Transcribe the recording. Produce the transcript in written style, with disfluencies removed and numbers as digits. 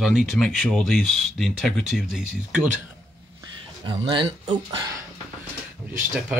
I need to make sure the integrity of these is good. And then, oh, let me just step